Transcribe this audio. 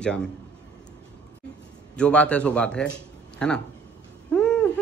जान, जो बात है सो बात है, है ना।